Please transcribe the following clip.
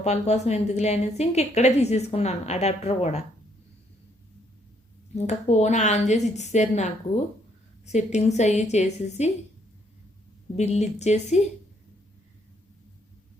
రూపాయల కోసం ఎందుకులే అనేసి ఇంక ఇక్కడే తీసేసుకున్నాను అడాప్టర్ కూడా. ఇంకా ఫోన్ ఆన్ చేసి ఇచ్చేసారు నాకు. సెట్టింగ్స్ అవి చేసేసి బిల్ ఇచ్చేసి.